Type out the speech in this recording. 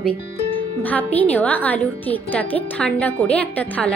ভাপিয়ে নেওয়া আলুর কেকটাকে ঠান্ডা করে একটা থালার।